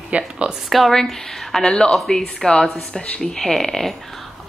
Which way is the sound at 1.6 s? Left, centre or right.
Left.